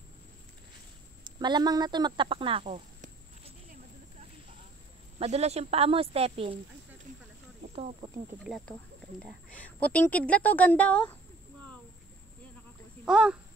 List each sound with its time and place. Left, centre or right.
1.2 s speech: centre
5.2 s speech: right
7.7 s speech: right
9.2 s a woman's voice: centre
13.0 s a woman's voice: centre